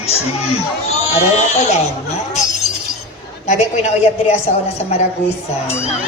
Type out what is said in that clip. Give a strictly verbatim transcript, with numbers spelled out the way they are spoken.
Araw ko lang, ha? Labi ko nauyab diri sa una sa Maragusan.